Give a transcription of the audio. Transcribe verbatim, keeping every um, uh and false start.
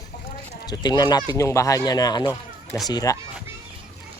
So tingnan natin yung bahay niya na ano, nasira.